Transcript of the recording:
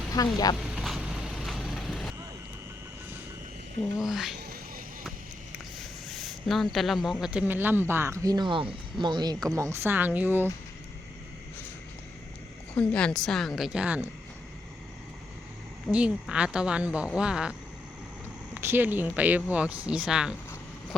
พังยับ โอ้ย นอนแต่ละหม่องก็จะแม่นลำบากพี่น้อง หม่องนี้ก็หม่องช้างอยู่ คนย้านช้างก็ย้าน ยิ่งป๋าตะวันบอกว่า เคลียร์ลิงไปพ้อขี้ช้าง ข้